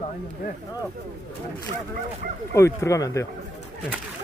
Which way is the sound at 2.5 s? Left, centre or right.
Centre.